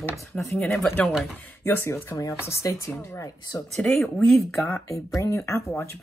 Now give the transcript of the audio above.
Nothing in it, but don't worry, you'll see what's coming up, so stay tuned. All right, so today we've got a brand new Apple Watch.